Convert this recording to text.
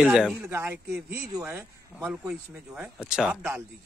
नील गाय के भी जो है मल को इसमें जो है। अच्छा। आप डाल दीजिए।